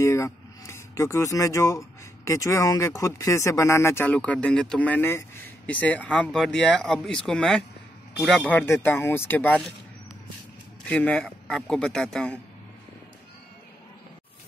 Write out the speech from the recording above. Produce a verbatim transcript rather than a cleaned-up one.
क्योंकि उसमें जो केचुए होंगे खुद फिर से बनाना चालू कर देंगे। तो मैंने इसे हाफ भर दिया है, अब इसको मैं पूरा भर देता हूँ, उसके बाद फिर मैं आपको बताता हूँ।